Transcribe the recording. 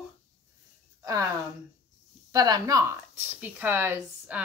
But I'm not, because